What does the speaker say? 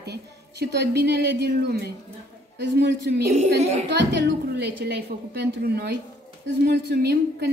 Și tot binele din lume. Îți mulțumim pentru toate lucrurile ce le-ai făcut pentru noi. Îți mulțumim că